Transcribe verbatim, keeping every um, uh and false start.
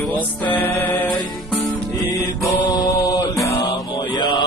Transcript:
Милостей і доля моя.